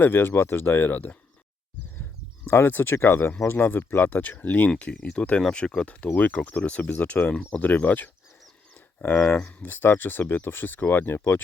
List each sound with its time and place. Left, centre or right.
0.0 s speech: left
2.5 s speech: left
4.9 s speech: centre; by 11.2 s left